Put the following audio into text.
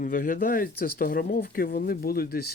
Виглядають, це 100 грамовки, вони будуть десь.